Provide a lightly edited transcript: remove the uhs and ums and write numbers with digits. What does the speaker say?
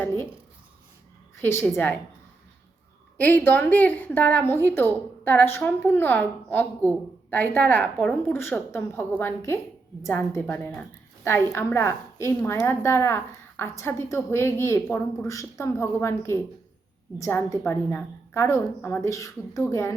ফেসে যায়। এই দ্বন্দ্বের দ্বারা মোহিত তারা সম্পূর্ণ অজ্ঞ, তাই তারা পরম পুরুষোত্তম ভগবানকে জানতে পারে না। তাই আমরা এই মায়ার দ্বারা আচ্ছাদিত হয়ে গিয়ে পরম পুরুষোত্তম ভগবানকে জানতে পারি না, কারণ আমাদের শুদ্ধ জ্ঞান।